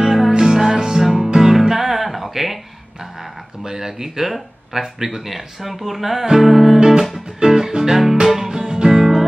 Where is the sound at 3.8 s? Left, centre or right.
Centre.